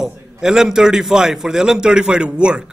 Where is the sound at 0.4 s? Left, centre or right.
Centre.